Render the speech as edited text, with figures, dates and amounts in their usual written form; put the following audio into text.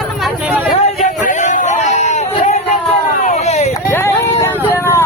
Jai Janasena!